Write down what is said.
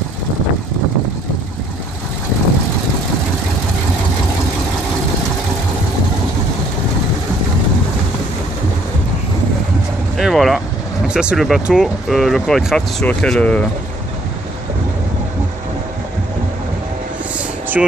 Et voilà, donc ça c'est le bateau, le Coricraft sur lequel